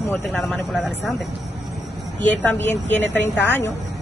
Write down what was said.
Muerte nada más por la de Alexander. Y él también tiene 30 años.